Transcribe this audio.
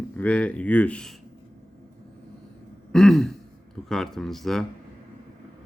Ve 100. Bu kartımızda.